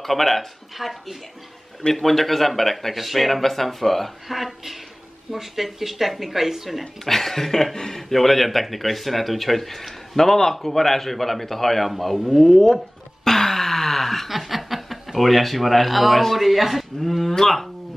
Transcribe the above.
Kamerát? Hát igen. Mit mondjak az embereknek? Ezt miért nem veszem föl? Hát most egy kis technikai szünet. Jó, legyen technikai szünet, úgyhogy... Na mama, akkor varázsolj valamit a hajammal. Hoppá! Óriási varázsló vagy. Óriási. Mua!